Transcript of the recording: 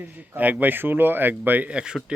1/16, 1/61।